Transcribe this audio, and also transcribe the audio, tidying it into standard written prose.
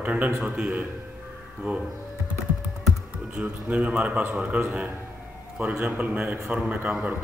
Attendance होती है, वो जो जितने भी हमारे पास वर्कर्स हैं, फॉर एग्जांपल मैं एक फर्म में काम करता।